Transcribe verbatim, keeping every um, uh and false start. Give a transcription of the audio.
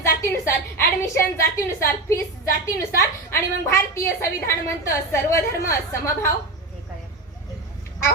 जातीनुसार, ॲडमिशन जातीनुसार, फीस जातीनुसार. आणि मग भारतीय संविधान म्हणतं, सर्व धर्म समभाव.